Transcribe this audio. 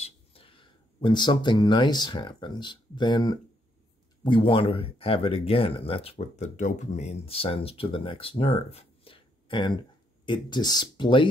When something nice happens, then we want to have it again, and that's what the dopamine sends to the next nerve. And it displaces